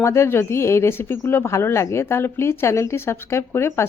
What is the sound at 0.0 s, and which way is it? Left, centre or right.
A woman's voice, left.